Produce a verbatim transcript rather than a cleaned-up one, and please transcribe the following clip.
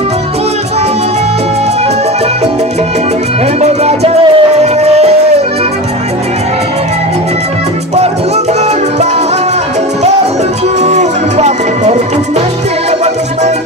Me emborracharé por tu culpa, por tu culpa, por tus mentiras, por tus mentiras.